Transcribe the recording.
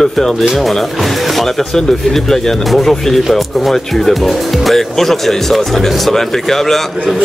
Le faire dire, voilà, en la personne de Philippe Lagane. Bonjour Philippe, alors comment vas-tu d'abord? Bonjour Thierry, ça va très bien, ça va impeccable.